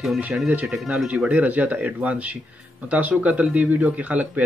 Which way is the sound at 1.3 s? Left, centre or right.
Right.